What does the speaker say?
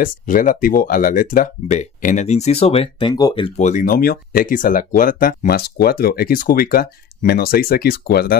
Relativo a la letra B. En el inciso B tengo el polinomio x a la cuarta más 4x cúbica menos 6x cuadrada.